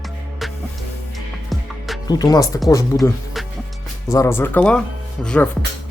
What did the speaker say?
Тут у нас також буде зараз зеркала, вже в